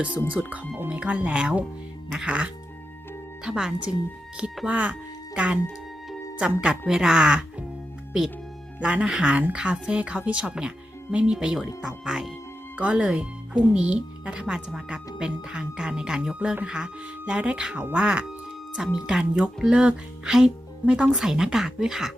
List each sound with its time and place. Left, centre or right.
0.3 s speech: centre
8.8 s speech: centre